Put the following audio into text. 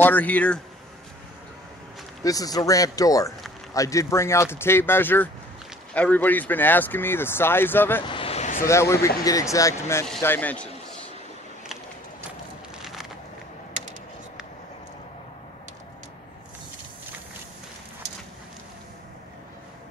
Water heater. This is the ramp door. I did bring out the tape measure. Everybody's been asking me the size of it, so that way we can get exact dimensions.